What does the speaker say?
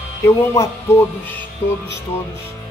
Eu amo a todos, todos, todos.